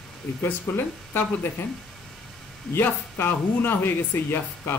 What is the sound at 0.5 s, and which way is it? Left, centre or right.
Speech, left.